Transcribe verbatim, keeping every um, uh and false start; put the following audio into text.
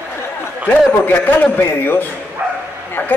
Claro, porque acá los medios, acá